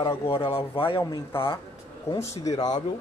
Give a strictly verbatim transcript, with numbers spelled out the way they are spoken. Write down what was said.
Agora ela vai aumentar considerável.